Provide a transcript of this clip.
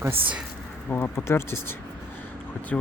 Якась була потертість. Хотів.